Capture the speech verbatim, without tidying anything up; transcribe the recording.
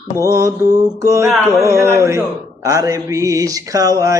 মধু কই কই আরে বিষ খাওয়াই।